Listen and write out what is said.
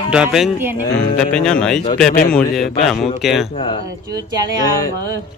Ra bên nhau nói bên mùa bên mua kia. Chú cha leo.